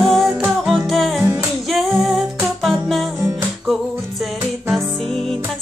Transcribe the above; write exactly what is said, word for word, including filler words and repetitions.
Կաղոթեմ և կպատմեմ գործերիդ մասին։